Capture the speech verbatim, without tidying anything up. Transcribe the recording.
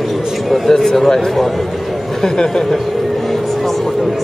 But that's the right one.